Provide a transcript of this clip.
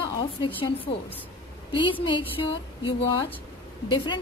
Of friction force. Please make sure you watch different.